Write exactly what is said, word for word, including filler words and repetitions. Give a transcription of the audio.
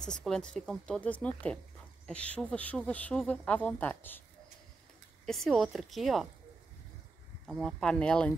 Essas suculentas ficam todas no tempo. É chuva, chuva, chuva à vontade. Esse outro aqui, ó, é uma panela.